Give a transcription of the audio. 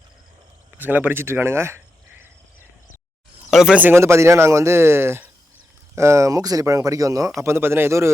பசங்கெல்லாம் பறிச்சிட்டு இருக்கானுங்க. ஹலோ ஃப்ரெண்ட்ஸ், இங்கே வந்து பார்த்தீங்கன்னா நாங்கள் வந்து மூக்கு சளி பழம் பறிக்க வந்தோம். அப்போ வந்து பார்த்தீங்கன்னா ஏதோ ஒரு